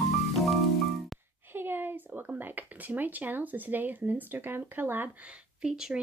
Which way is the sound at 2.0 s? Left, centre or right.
Right.